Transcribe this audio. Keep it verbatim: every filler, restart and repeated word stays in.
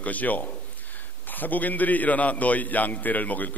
것이요, 타국인들이 일어나 너희 양떼를 먹일